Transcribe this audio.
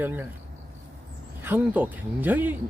향도 굉장히